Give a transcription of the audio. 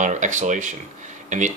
Amount of exhalation. And the